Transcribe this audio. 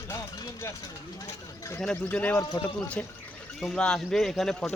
এখানে দুজনে এবার ফটো তুলছে, তোমরা আসবে এখানে ফটো।